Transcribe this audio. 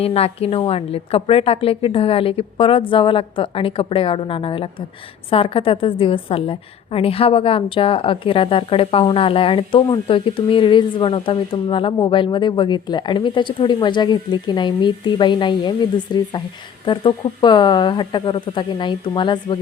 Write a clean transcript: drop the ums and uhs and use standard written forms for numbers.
नाकी नऊ आणलेत. कपडे टाकले की ढग आले की परत जावं लागतं आणि कपडे काढून आणावे लागतात. सारखा त्यातच दिवस चालला आहे. आणि हा बघा, आमच्या किरायदारकडे पाहुणा आला आहे आणि तो म्हणतोय की तुम्ही रील्स बनवता, मी तुम्हाला मोबाईलमध्ये बघितलं आहे. आणि मी त्याची थोडी मजा घेतली की नाही, मी ती बाई नाही आहे, मी दुसरीच आहे. तर तो खूप हट्ट करत होता की नाही, तुम्हालाच बघितलं.